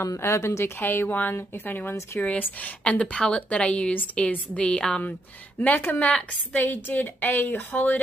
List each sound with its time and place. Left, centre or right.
0.0 s speech: left
1.0 s a woman's voice: left
5.6 s a woman's voice: left
6.5 s a woman's voice: left